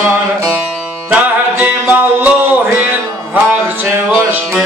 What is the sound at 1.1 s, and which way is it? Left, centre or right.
Music, centre.